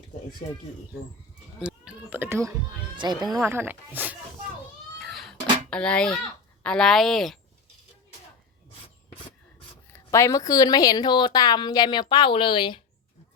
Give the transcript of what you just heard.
ก็ไอเชียวกี่กู เปิดดู ใส่แป้งนัวเท่าไหร่ อะไร อะไร ไปเมื่อคืนไม่เห็นโทรตามยายแมวเป้าเลย